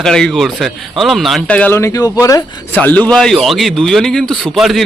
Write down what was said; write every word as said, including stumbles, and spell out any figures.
ডাকাডাকি করছে। আমি বললাম নানটা গেল নাকি ওপরে। সাল্লু ভাই, অগি দুজনই কিন্তু সুপার।